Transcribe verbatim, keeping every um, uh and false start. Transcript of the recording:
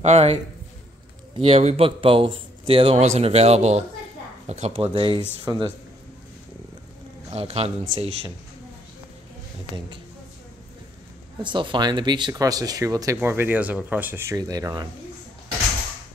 All right. Yeah, we booked both. The other one wasn't available a couple of days from the uh, condensation, I think. That's still fine. The beach across the street. We'll take more videos of across the street later on.